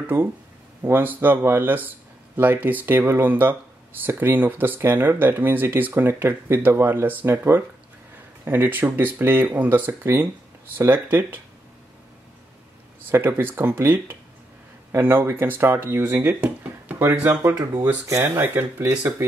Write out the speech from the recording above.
2. Once the wireless light is stable on the screen of the scanner, that means it is connected with the wireless network and it should display on the screen. Select it. Setup is complete and now we can start using it. For example, to do a scan, I can place a